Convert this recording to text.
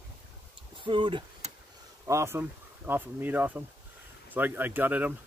food off them, off of meat off them. So I gutted them.